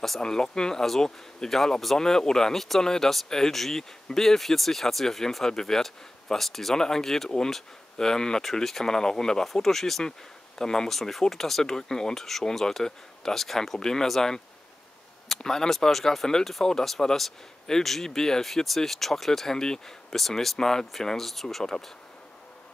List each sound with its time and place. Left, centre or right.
0.2 s speech: centre
20.2 s speech: centre